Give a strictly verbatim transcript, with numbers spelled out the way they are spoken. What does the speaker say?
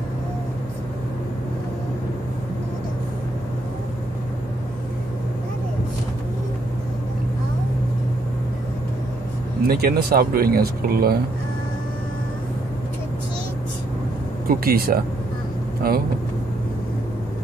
இன்னைக்கு என்ன சாப்பிடுவீங்க ஸ்கூலில்? குக்கீஸா? ஓ.